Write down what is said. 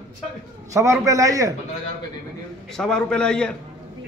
1.25 रुपये लाइए, 1.25 रुपये लाइए।